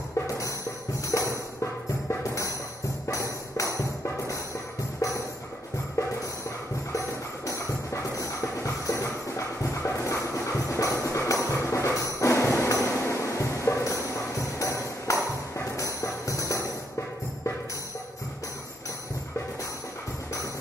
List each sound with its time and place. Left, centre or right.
1.1 s music: left
6.9 s music: left